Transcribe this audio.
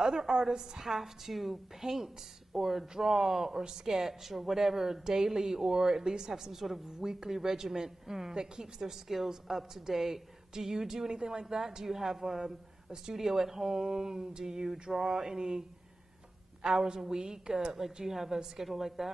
Other artists have to paint or draw or sketch or whatever daily, or at least have some sort of weekly regimen that keeps their skills up to date. Do you do anything like that? Do you have a studio at home? Do you draw any hours a week? Like, do you have a schedule like that?